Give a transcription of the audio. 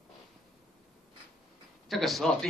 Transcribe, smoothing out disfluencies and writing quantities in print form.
这个时候。